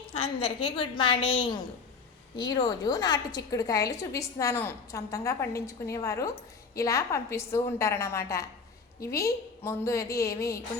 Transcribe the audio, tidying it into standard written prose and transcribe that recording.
అందరికీ good morning. ఈరోజు నాటు చిక్కుడుకాయలు చూపిస్తున్నాను. సొంతంగా పండించుకునేవారు ఇలా పంపిస్తూ ఉంటారన్నమాట. ఇవి ముందు అది ఏమీ వేయకుండా.